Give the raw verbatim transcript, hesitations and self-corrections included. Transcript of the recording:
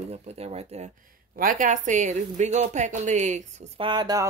We're gonna put that right there. Like I said, this big old pack of legs was five dollars.